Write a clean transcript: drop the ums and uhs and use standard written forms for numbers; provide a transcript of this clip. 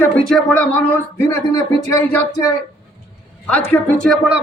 পিছিয়ে পড়া মানুষ দিনে দিনে পিছিয়েই যাচ্ছে। আজকে পিছিয়ে পড়া।